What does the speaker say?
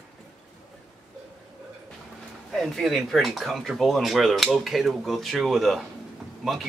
And feeling pretty comfortable in where they're located, we'll go through with a monkey